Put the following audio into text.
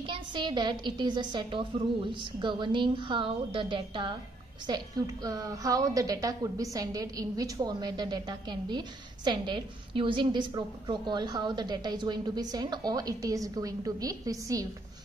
We can say that it is a set of rules governing how the data could be sent, in which format the data can be sent using this protocol, how the data is going to be sent or it is going to be received.